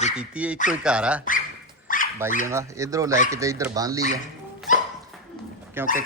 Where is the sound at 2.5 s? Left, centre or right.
Centre.